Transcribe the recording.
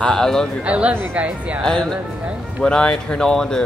I love you guys. I love you guys, yeah. I And love you guys. When I turned on the